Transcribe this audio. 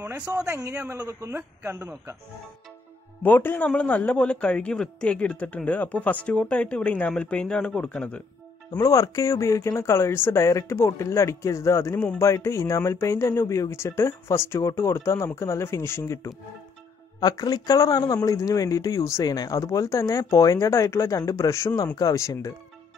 പോണേ. സോ അതെങ്ങനെയാണെന്നുള്ളതൊക്കെ ഒന്ന് കണ്ടു നോക്കാം. ബോട്ടിൽ നമ്മൾ നല്ലപോലെ കഴുകി വൃത്തിയാക്കി എടുത്തിട്ടുണ്ട്. അപ്പോൾ ഫസ്റ്റ് കോട്ടായിട്ട് ഇവിടെ ഇനാമൽ പെയിന്റ് ആണ് കൊടുക്കുന്നത്. നമ്മൾ വർക്ക് ചെയ്യാൻ ഉപയോഗിക്കുന്ന കളേഴ്സ് ഡയറക്റ്റ് ബോട്ടിലിൽ അടിക്കരുത്. അതിന് മുമ്പായിട്ട് ഇനാമൽ പെയിന്റ് തന്നെ ഉപയോഗിച്ചിട്ട് ഫസ്റ്റ് കോട്ട് കൊടുത്താൽ നമുക്ക് നല്ല ഫിനിഷിങ് കിട്ടും. അക്രലിക് കളറാണ് നമ്മൾ ഇതിന് വേണ്ടിയിട്ട് യൂസ് ചെയ്യണേ. അതുപോലെ തന്നെ പോയിന്റഡ് ആയിട്ടുള്ള രണ്ട് ബ്രഷും നമുക്ക് ആവശ്യമുണ്ട്.